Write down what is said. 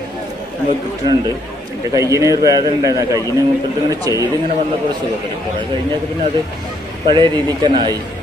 നമുക്ക് കിട്ടുന്നുണ്ട്. എന്റെ കയ്യിന് ഒരു വേദന ഉണ്ടായിരുന്നു. ആ കയ്യിന് മുപ്പത്തി ഇങ്ങനെ ചെയ്തിങ്ങനെ വന്നപ്പോൾ സുഖം. കുറേ കഴിഞ്ഞാൽ പിന്നെ അത് പഴയ രീതിക്ക് തന്നെ ആയി.